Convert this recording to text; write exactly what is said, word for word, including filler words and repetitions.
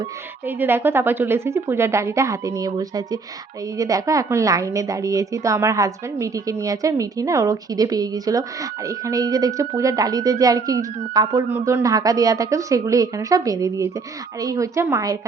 এই যে দেখো, তারপর চলে এসেছি পূজার ডালিটা হাতে নিয়ে বসে আছি। আর এই যে দেখো এখন লাইনে দাঁড়িয়েছি। তো আমার হাজব্যান্ড মিঠিকে নিয়ে আছে, মিঠি না ওরও খিদে পেয়ে গেছিলো। আর এখানে এই যে দেখছো পূজার ডালিতে যে আর কি কাপড় মতন ঢাকা দেওয়া থাকে, সেগুলো এখানে সব বেঁধে দিয়েছে। আর এই হচ্ছে মায়ের।